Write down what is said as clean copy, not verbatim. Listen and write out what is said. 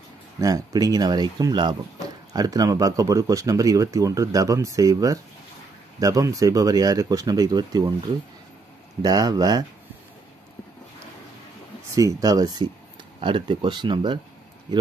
பிடுங்கின வரைக்கும் லாபம். அடுத்து நம்ம பார்க்க போகிறது கொஸ்டின் நம்பர் 21. தபம் செய்பவர் யார்? கொஸ்டின் நம்பர் 21 த வ சி தவசி. அடுத்து கொஸ்டின் நம்பர்